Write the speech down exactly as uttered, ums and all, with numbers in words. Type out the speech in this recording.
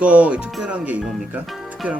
이거 특별한 게 이겁니까? 특별한.